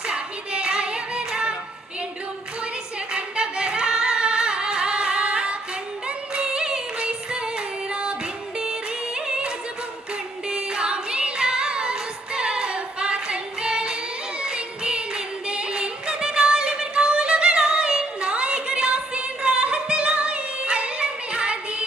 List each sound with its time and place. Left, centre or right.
0.1 s singing: centre
3.1 s singing: centre
6.1 s music: centre